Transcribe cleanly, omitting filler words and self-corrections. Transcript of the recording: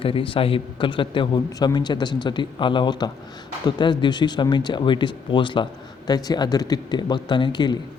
साहेब कलकत्त्याहून स्वामींच्या दर्शनासाठी आला होता. तो त्याच दिवशी स्वामींच्या भेटीस पोहोचला. त्याचे आदरातिथ्य भक्तांनी केले.